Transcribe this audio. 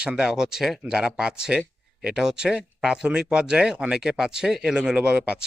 দেওয়া হচ্ছে, যারা পাচ্ছে এটা হচ্ছে প্রাথমিক পর্যায়ে অনেকে পাচ্ছে, এলোমেলোভাবে পাচ্ছে।